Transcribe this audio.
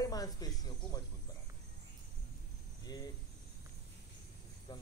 मांसपेशियों को मजबूत बनाता है। ये सिस्टम।